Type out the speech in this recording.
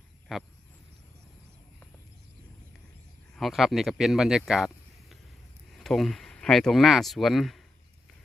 ครับ เอาครับนี่ก็เป็นบรรยากาศ ทงไฮ่ทงหน้าสวน